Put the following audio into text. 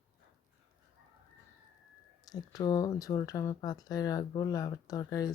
একটু ঝোলটা আমি পাতলাই রাখবো লাউয়ের তরকারি।